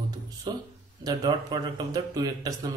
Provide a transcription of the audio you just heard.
So the dot product of the two vectors ನಮಗೆ.